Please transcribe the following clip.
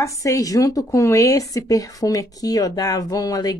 Passei junto com esse perfume aqui, ó, da Avon.